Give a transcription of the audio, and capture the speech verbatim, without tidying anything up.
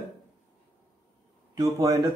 Two point.